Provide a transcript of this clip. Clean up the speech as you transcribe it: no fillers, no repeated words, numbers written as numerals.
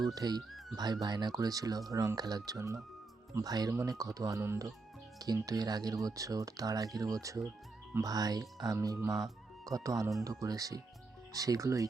উঠেই ভাই বায়না করেছিল রং খেলার জন্য। ভাইয়ের মনে কত আনন্দ, কিন্তু এর আগের বছর, তার আগের বছর ভাই, আমি, মা কত আনন্দ করেছি, সেগুলোই।